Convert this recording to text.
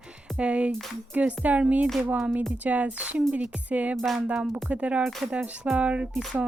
göstermeye devam edeceğiz. Şimdilik ise benden bu kadar arkadaşlar. Bir sonraki